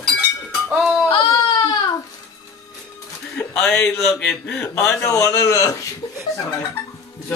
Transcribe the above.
Oh! I ain't looking. I don't want to look. Sorry.